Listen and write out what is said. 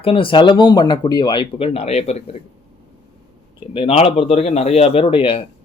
டக்குன்னு செலவும் பண்ணக்கூடிய வாய்ப்புகள் நிறைய பேருக்கு இருக்குது. இந்த நாளை பொறுத்த வரைக்கும் நிறையா பேருடைய